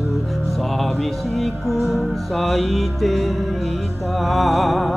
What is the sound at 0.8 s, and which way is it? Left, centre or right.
Music, centre.